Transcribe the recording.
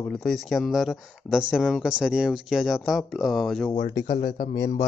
बोले तो इसके अंदर 10 mm का सरिया यूज़ किया जाता, जो वर्टिकल रहता मेन बार।